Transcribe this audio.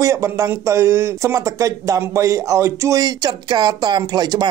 ពាក្យបណ្ដឹងទៅសមត្ថកិច្ចដើម្បីឲ្យជួយចាត់ការតាមផ្លូវច្បាប់។